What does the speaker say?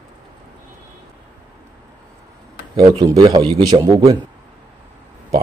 要准备好一根小木棍，把。